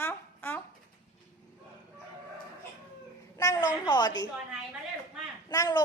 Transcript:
เอา นั่งลงถอดดิ นั่งลง.